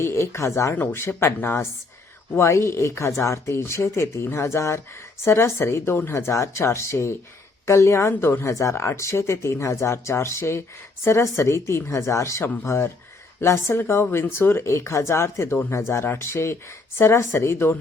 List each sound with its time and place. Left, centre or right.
0.0 s speech: left